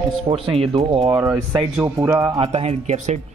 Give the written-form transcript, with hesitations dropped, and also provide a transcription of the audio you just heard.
Spots हैं ये दो, और इस साइड जो पूरा आता है गैप साइड।